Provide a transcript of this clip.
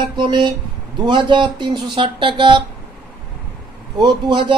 ক্রমে 2360 টাকা ও 2000।